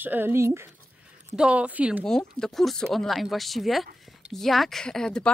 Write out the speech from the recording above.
Link do filmu, do kursu online właściwie, jak dbać.